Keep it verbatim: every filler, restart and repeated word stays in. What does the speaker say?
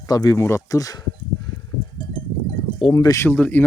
Da bir Murat'tır. on beş yıldır.